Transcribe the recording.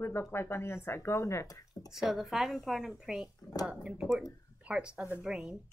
Would look like on the inside. Go, Nick. So the five important parts of the brain.